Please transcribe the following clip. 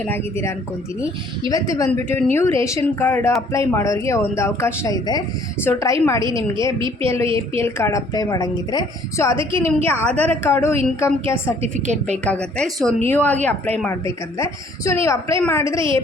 ಚೆನ್ನಾಗಿದ್ದೀರಾ ಅನ್ಕೊತೀನಿ. ಇವತ್ತು ಬಂದುಬಿಟ್ಟು new ration card apply ಮಾಡೋರಿಗೆ ಒಂದು ಅವಕಾಶ ಇದೆ. ಸೊ ಟ್ರೈ ಮಾಡಿ. ನಿಮಗೆ BPL, APL card apply ಮಾಡೋಂಗಿದ್ರೆ, so ಅದಕ್ಕೆ ನಿಮಗೆ Aadhaar card, income caste certificate ಬೇಕಾಗುತ್ತೆ. ಸೊ ನ್ಯೂ ಆಗಿ ಅಪ್ಲೈ ಮಾಡಬೇಕಂದ್ರೆ, ಸೊ ನೀವು ಅಪ್ಲೈ ಮಾಡಿದರೆ.